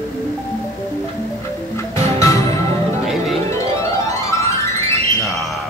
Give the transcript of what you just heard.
Maybe. Nah.